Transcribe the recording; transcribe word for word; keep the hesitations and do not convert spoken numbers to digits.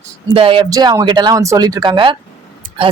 இந்த எஃப்ஜே அவங்க கிட்ட எல்லாம் வந்து சொல்லிட்டு இருக்காங்க.